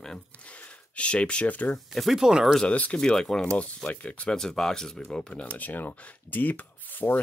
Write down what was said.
Man. Shapeshifter. If we pull an Urza, this could be like one of the most like expensive boxes we've opened on the channel. Deep Forest.